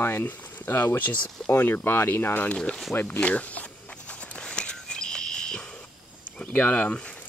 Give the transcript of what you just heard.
Line, which is on your body, not on your web gear. Got